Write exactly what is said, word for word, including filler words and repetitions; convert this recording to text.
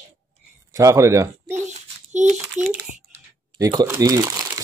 Cha khole dia. I i.